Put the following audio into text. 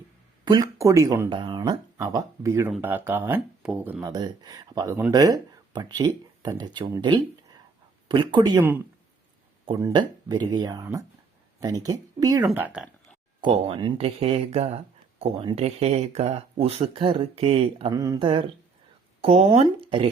പുൽക്കൊടി കൊണ്ടാണ് അവ വീടുണ്ടാക്കാൻ പോകുന്നത്. അപ്പം അതുകൊണ്ട് പക്ഷി തന്റെ ചുണ്ടിൽ പുൽക്കൊടിയും കൊണ്ട് വരികയാണ് തനിക്ക് വീടുണ്ടാക്കാൻ. കോൻ രഹേഗ കോൻ രഹേഗ ഉസ് ഘർ കെ അന്തർ. കോൻ.